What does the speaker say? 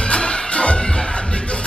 Go now, nigga.